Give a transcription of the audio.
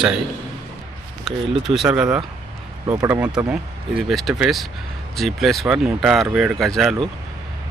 Okay, ఇల్లు చూశారు కదా లోపల మొత్తము. ఇది west face, G+1, 167 గజాలు.